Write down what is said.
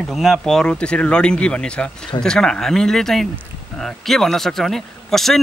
ढुङ्गा परो त्यसरी लडिन् कि भन्ने छ। त्यस कारण हामीले चाहिँ के भन्न सक्छौँ भने कसै।